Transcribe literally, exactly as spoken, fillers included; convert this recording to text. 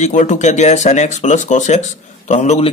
Equal to क्या दिया है, sine x plus cos x. तो हम लोग।